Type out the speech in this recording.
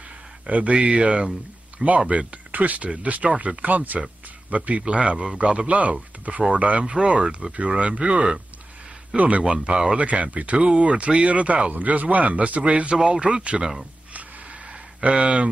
The morbid, twisted, distorted concept that people have of God of love. To the froward I am froward, to the pure I am pure. There's only one power. There can't be two or three or 1,000. Just one. That's the greatest of all truths, you know.